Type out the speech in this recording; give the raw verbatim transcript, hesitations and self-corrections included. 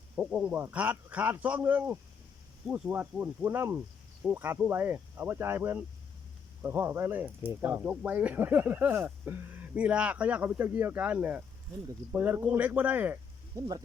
หกองค์บ่ขาดขาดซองหนึ่ง ผู้สวดผู้ผู้นำผู้ขาดผู้ใบเอามาจ่ายเพื่อน ไปห้องใส่เลยเจ้าจกไว้ นี่แหละเขาอยากเขาเป็นเจ้าเยี่ยวกันเนี่ย เงินก็สิ เปิดกรงเหล็กมาได้ เงินวัด